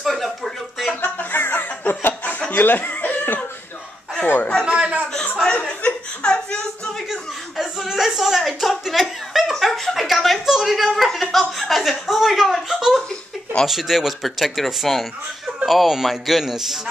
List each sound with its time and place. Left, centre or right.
0.0 s a sound: centre
1.0 s music: left
1.4 s snicker: left
2.6 s chicken: left
4.6 s a man's voice: right
5.4 s speech: centre
5.8 s chuckle: left
7.1 s chuckle: centre
13.7 s speech: centre